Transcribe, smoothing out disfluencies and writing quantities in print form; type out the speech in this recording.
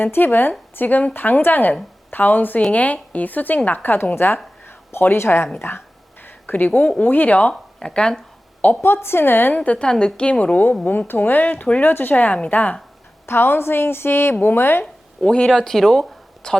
팁은 지금 당장은 다운스윙의 이 수직 낙하 동작 버리셔야 합니다. 그리고 오히려 약간 엎어치는 듯한 느낌으로 몸통을 돌려주셔야 합니다. 다운스윙 시 몸을 오히려 뒤로.